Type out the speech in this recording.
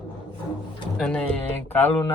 અને કાલુના.